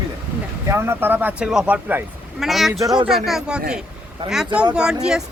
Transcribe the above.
কেননা তারা পাচ্ছে এগুলো অফার প্রাইস। মানে 100 টাকা গজে, এত গর্জিয়াস।